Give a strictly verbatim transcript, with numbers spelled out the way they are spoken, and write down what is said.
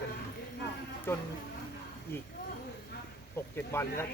จน อีก หกเจ็ดวันแล้ว